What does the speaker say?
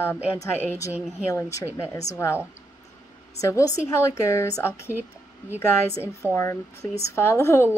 anti-aging healing treatment as well. So we'll see how it goes. I'll keep you guys informed. Please follow.